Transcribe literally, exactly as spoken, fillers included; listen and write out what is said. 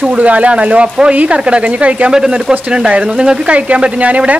ചൂടുകാലാണല്ലോ, അപ്പോൾ ഈ കർക്കിടകഞ്ഞി കഴിക്കാൻ പറ്റുന്ന ഒരു ക്വസ്റ്റ്യൻ ഉണ്ടായിരുന്നു. നിങ്ങൾക്ക് കഴിക്കാൻ പറ്റും. ഞാനിവിടെ